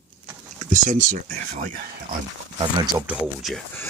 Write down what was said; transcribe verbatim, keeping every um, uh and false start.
The sensor, if I, I'm having a job to hold you.